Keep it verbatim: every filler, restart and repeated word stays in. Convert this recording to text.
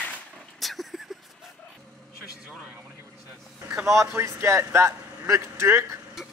Sure, she's ordering. I want to hear what he says. Can I please get that McDick?